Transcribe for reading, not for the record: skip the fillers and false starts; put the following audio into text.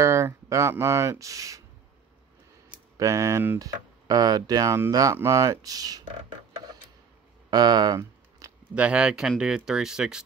That much. Bend down that much. The head can do 360.